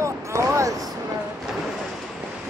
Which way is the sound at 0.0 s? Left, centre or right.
Right.